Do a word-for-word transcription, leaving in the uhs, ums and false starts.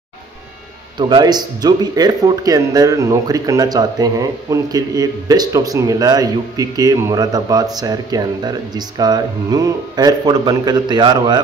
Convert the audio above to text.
तो गाइस, जो भी एयरपोर्ट के अंदर नौकरी करना चाहते हैं उनके लिए एक बेस्ट ऑप्शन मिला है यूपी के मुरादाबाद शहर के अंदर, जिसका न्यू एयरपोर्ट बनकर जो तैयार हुआ है।